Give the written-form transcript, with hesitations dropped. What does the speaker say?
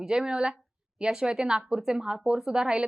विजय मिळवला. याशिवाय ते नागपूरचे महापौर सुद्धा राहिले.